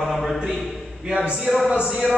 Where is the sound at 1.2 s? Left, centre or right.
Right.